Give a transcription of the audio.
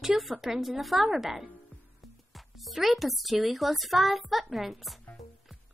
2 footprints in the flower bed. 3 plus 2 equals 5 footprints.